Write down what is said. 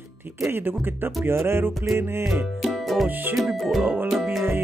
ठीक है, ये देखो कितना प्यारा एरोप्लेन है। और ये भी बड़ा वाला भी है।